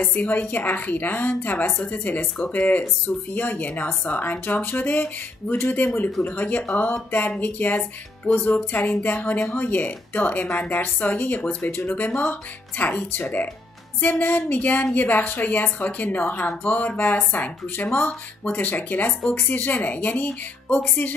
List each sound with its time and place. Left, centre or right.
0.0 s speech: left